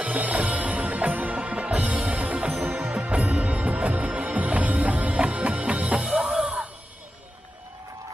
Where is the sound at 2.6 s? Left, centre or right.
Right.